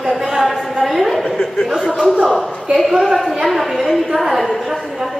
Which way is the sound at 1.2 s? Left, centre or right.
Centre.